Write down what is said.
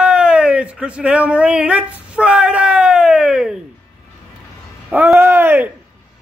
Hey, it's Chris at Hale Marine. It's Friday! All right.